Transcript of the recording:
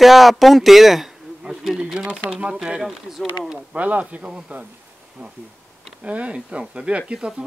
Até a ponteira. Acho que ele viu nossas matérias. Vou pegar um tesourão lá. Vai lá, fica à vontade. Aqui. É, então, sabe? Aqui tá tudo.